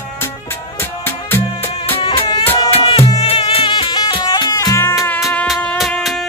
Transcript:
(no speech)